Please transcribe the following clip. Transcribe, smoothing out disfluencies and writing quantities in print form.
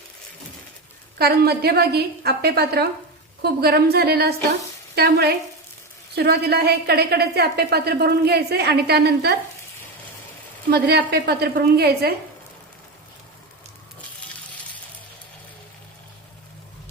कारण मध्यभागी आप्पे पात्र खूप गरम झालेलं असतं, त्यामुळे सुरुवातीला हे कडेकडेचे आप्पे पात्र भरून घ्यायचे आणि त्यानंतर मधले आप्पे पात्र भरून घ्यायचे.